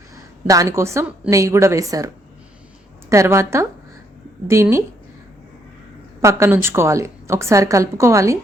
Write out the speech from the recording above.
దానికోసం నెయ్యి కూడా వేశారు. తర్వాత దీన్ని పక్కన ఉంచుకోవాలి. ఒకసారి కలుపుకోవాలి.